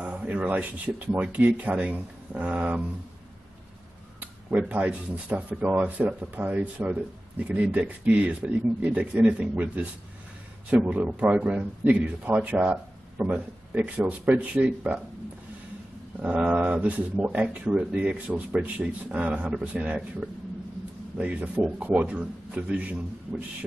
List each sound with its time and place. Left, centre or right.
0.0 s speech: centre
4.2 s speech: right
16.4 s speech: centre